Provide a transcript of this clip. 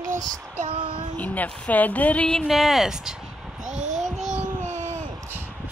In a feathery nest.